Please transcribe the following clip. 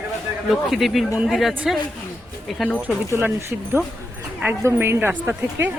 লক্ষ্মী দেবীর মন্দির আছে, এখানেও ছবি তোলা নিষিদ্ধ। একদম মেইন রাস্তা থেকে।